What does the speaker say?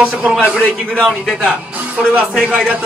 してこの前ブレイキングダウンに出た。それは正解だった。